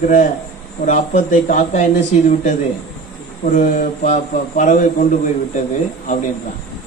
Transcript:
இருக்கிற ஒரு அப்பத்தை காக்கா என்ன செய்து விட்டது? ஒரு பறவை கொண்டு போய் விட்டது அப்படின்றான்.